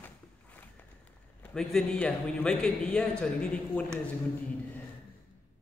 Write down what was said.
Make the niyyah. When you make a niyyah, it's already recorded as a good deed.